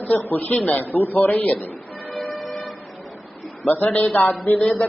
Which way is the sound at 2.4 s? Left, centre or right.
Centre.